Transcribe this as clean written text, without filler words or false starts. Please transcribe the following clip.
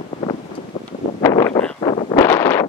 Right now.